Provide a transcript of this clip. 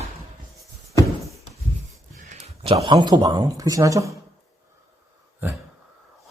자, 황토방 표시나죠? 네.